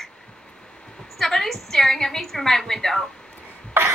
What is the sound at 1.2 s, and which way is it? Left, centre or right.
A woman's voice, centre.